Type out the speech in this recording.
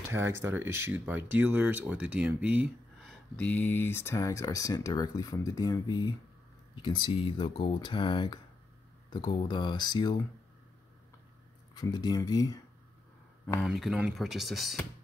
Tags that are issued by dealers or the DMV. These tags are sent directly from the DMV. You can see the gold tag, the gold seal from the DMV. You can only purchase this.